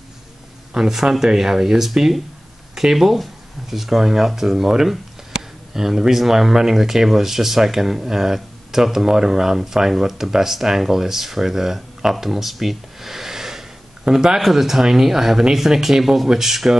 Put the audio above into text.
On the front there you have a USB cable, which is going out to the modem. And the reason why I'm running the cable is just so I can tilt the modem around and find what the best angle is for the optimal speed. On the back of the Tiny, I have an Ethernet cable which